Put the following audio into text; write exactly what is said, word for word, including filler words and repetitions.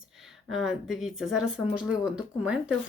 Дивіться, зараз ви, можливо, документи.